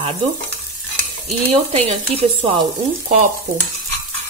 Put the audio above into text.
E eu tenho aqui, pessoal, um copo.